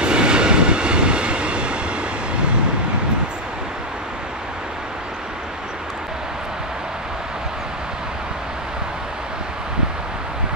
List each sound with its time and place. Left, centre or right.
0.0 s train: right